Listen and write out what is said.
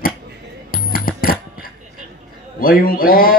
ويقال.